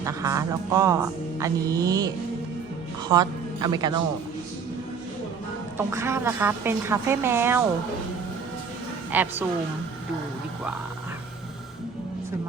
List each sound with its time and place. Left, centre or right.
0.0 s a woman's voice: centre
5.7 s a woman's voice: centre
9.1 s a woman's voice: centre